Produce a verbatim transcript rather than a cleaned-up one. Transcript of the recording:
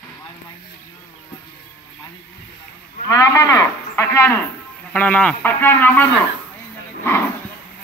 రమ్మను అట్లానే. అన్నా. అట్లానే రమ్మను.